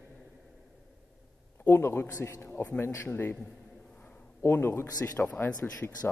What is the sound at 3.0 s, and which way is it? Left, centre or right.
Speech, left.